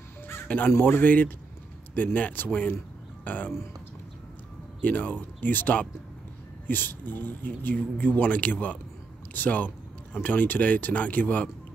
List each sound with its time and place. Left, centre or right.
0.4 s speech: left
0.7 s speech: left
1.0 s speech: left
4.8 s speech: left